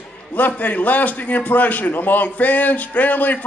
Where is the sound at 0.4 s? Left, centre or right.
Left.